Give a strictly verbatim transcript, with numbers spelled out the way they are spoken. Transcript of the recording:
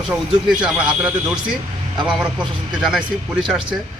উদ্যোগ নিয়েছে, আমরা হাতে হাতে ধরছি এবং আমরা প্রশাসনকে জানাইছি, পুলিশ আসছে।